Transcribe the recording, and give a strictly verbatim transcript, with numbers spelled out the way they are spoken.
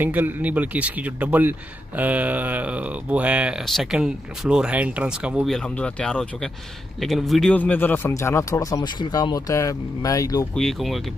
Single नहीं बल्कि इसकी जो डबल वो है सेकंड फ्लोर है एंट्रेंस का, वो भी अल्हम्दुलिल्लाह तैयार हो चुका है। लेकिन वीडियोज़ में ज़रा समझाना थोड़ा सा मुश्किल काम होता है। मैं लोग को ये कहूँगा कि।